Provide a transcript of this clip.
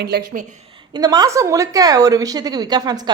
லக்ஷ்மி. இந்த மாதம் முழுக்க ஒரு விஷயத்துக்கு விகா ஃபேன்ஸ்.